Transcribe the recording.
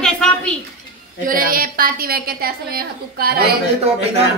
De Sapi. Yo le dije, Pati, ve que te hacen eso a tu cara. No, no, te voy a peinar.